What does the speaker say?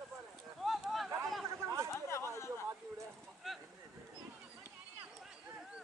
மாத்தி விடு.